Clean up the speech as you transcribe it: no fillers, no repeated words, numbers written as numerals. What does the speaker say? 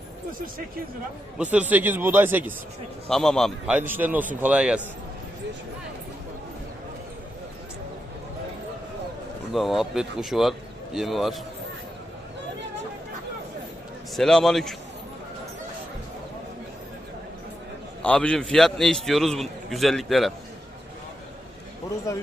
Mısır 8 lira. Mısır 8, buğday 8. Tamam abi. Hayırlı işlerin olsun, kolay gelsin. Burada muhabbet kuşu var, yemi var. Selamünaleyküm. Abicim fiyat ne istiyoruz bu güzelliklere? Horozlar.